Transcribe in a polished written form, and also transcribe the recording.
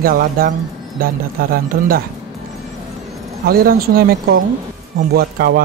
Ladang dan dataran rendah. Aliran Sungai Mekong membuat